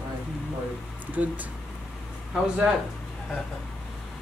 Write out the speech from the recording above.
Hi. How are you? Good. How's that?